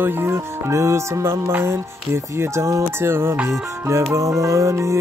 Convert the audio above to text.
You lose my mind if you don't tell me. Never want.